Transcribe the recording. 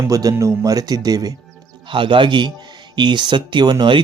ಎಂಬುದನ್ನು ಮರೆತಿದ್ದೇವೆ. ಹಾಗಾಗಿ ಈ ಸತ್ಯವನ್ನು.